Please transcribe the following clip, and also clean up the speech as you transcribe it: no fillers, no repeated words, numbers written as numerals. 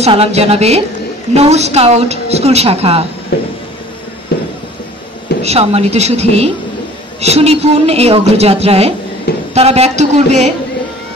সালাম জানাবে নৌ স্কাউট স্কুল শাখা। সম্মানিত সুধী, সুনিপুণ এই অগ্রযাত্রায় তারা ব্যক্ত করবে।